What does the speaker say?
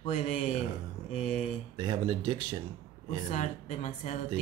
Puede They have an addiction usar demasiado.